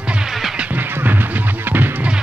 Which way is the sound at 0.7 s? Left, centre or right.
Right.